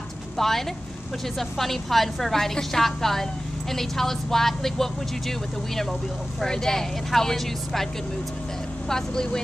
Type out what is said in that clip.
Bun, which is a funny pun for riding shotgun. And they tell us why, like, what would you do with a Wienermobile for a day, and how would you spread good moods with it? Possibly win.